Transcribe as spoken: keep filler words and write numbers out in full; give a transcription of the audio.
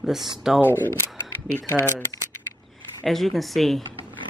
the stove because, as you can see,